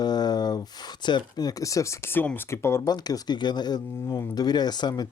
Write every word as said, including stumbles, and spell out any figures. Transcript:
Це, це Xiaomi павербанки, оскільки я е, ну, довіряю саме.